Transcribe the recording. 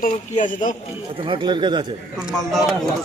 কি আছে তো? নারকেলের গাছ আছে। মালদা।